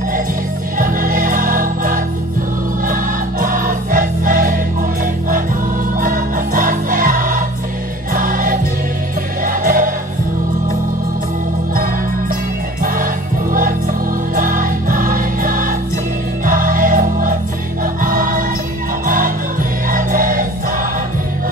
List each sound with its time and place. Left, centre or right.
0.7 s music: right
5.9 s music: right
12.8 s music: right